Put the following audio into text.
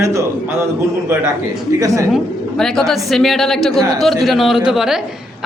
তো মাঝে মাঝে গুনগুন করে ডাকে, ঠিক আছে? মানে এক কথা সেমি অ্যাডাল একটা কবুতর, দুইটা নর হতে পারে।